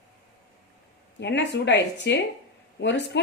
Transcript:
எண்ணெய் சூடாயிருச்சு. ஒரு ஸ்பூன்.